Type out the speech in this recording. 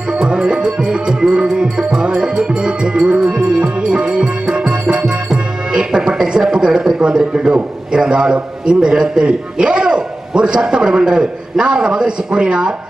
மாலையிட்ட செங்குருவி, மாலையிட்ட செங்குருவி. இப்பேற்பட்ட சிறப்புகள் இடத்திற்கு வந்திருக்கின்றோம். இருந்தாலும் இந்த இடத்தில் ஏதோ ஒரு சத்தம் வரும் என்று நாரத மகரிஷி கூறினார்.